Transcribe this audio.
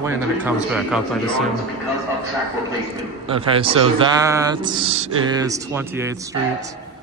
And then it comes back up, I'd assume. Okay, so that is 28th Street.